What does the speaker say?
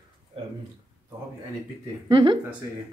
Da habe ich eine Bitte, dass ich.